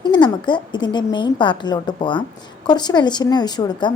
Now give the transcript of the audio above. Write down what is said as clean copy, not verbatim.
ഇനി നമുക്ക് ഇതിന്റെ മെയിൻ പാർട്ടിലോട്ട് പോകാം. കുറച്ച് വെളിച്ചെണ്ണ ഒഴിച്ചു കൊടുക്കാം.